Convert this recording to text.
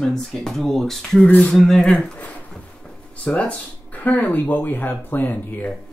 Get dual extruders in there. So that's currently what we have planned here.